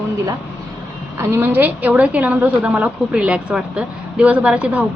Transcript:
दिला. आणि म्हणजे एवढं केल्यानंतर सुद्धा मला खूप रिलॅक्स वाटतं. दिवसभराची धावपळ.